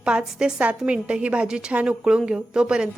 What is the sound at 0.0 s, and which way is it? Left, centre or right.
A woman's voice, centre.